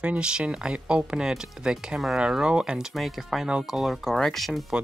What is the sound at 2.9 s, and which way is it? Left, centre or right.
Speech, centre.